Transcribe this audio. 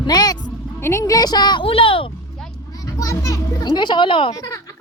Next. In English, ah, ulo. English, ah, ulo.